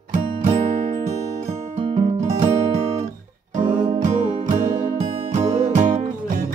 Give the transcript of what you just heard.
Purple rain, purple rain.